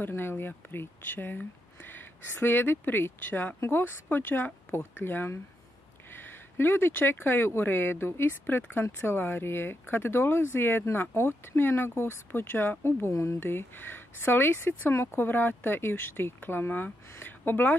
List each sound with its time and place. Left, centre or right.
0.0 s speech: left
13.4 s speech: left
15.0 s speech: left
15.2 s speech: left